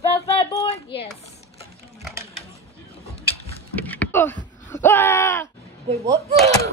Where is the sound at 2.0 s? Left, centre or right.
Centre.